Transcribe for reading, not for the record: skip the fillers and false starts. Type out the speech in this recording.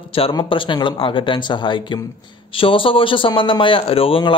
ചർമ്മ പ്രശ്നങ്ങളും അകറ്റാൻ സഹായിക്കും. ശ്വാസകോശ സംബന്ധമായ രോഗങ്ങൾ.